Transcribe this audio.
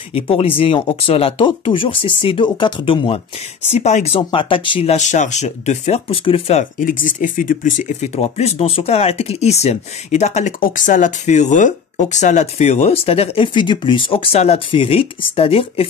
Et pour les ions oxalato, toujours c'est C2O4 2 moins. Si par exemple ما عطاكش la charge de fer, puisque le fer il existe Fe2 plus et Fe3 plus, dans ce cas يعطيك الاسم. إذا قال لك oxalate ferreux, oxalate ferreux, c'est-à-dire Fe2+, oxalate ferrique, c'est-à-dire.